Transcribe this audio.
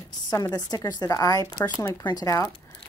Some of the stickers that I personally printed out.